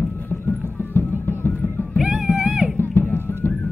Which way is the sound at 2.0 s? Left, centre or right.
Centre.